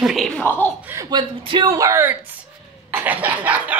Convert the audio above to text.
People with two words.